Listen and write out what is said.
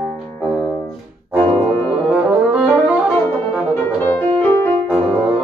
(no speech)